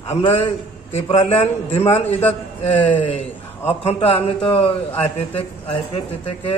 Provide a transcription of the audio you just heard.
আমরা তিপ্রাল্যান্ড ডিমান্ড এটা অখনটা আমি তো আইপিএফটি থেকে।